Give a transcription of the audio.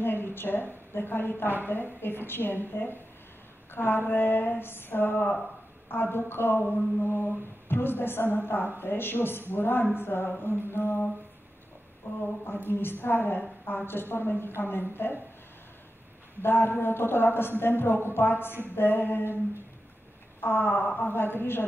Generice, de calitate, eficiente, care să aducă un plus de sănătate și o siguranță în administrarea acestor medicamente, dar totodată suntem preocupați de a avea grijă.